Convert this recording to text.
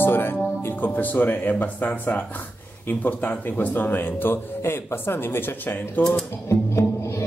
Il compressore è abbastanza importante in questo momento, e passando invece a 100.